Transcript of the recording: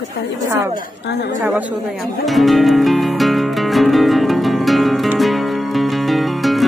Chaba soda yang.